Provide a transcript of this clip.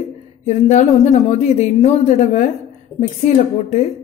இருந்தாலும் வந்து நம்ம வந்து இதை இன்னொரு தடவை மிக்சியில் போட்டு.